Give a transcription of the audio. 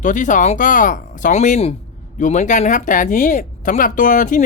ตัวที่ 2 ก็ 2 มิลอยู่เหมือนกันนะครับ แต่ทีนี้สำหรับตัวที่